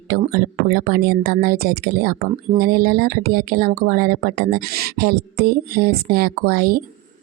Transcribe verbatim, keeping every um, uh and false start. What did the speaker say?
ഏറ്റവും എളുപ്പമുള്ള പണി എന്താണെന്നാണ് വിചാരിക്കല്. അപ്പം ഇങ്ങനെയെല്ലാം റെഡിയാക്കിയാൽ നമുക്ക് വളരെ പെട്ടെന്ന് ഹെൽത്തി സ്നാക്കുമായി.